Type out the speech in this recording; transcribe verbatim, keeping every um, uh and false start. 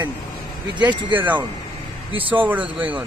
We just took a round. We saw what was going on.